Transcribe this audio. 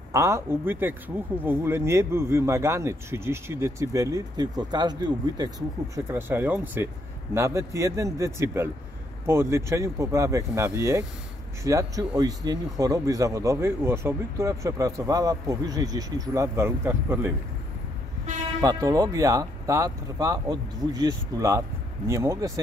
A ubytek słuchu w ogóle nie był wymagany 30 decybeli, tylko każdy ubytek słuchu przekraczający nawet 1 decybel po odliczeniu poprawek na wiek świadczył o istnieniu choroby zawodowej u osoby, która przepracowała powyżej 10 lat w warunkach szkodliwych. Patologia ta trwa od 20 lat. Nie mogę.